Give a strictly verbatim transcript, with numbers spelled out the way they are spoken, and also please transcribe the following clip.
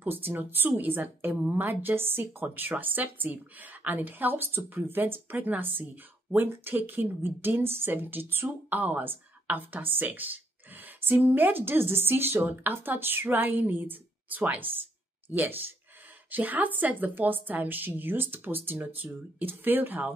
Postinor two is an emergency contraceptive and it helps to prevent pregnancy when taken within seventy-two hours after sex. She made this decision after trying it twice. Yes, she had sex the first time she used Postinor two, it failed her.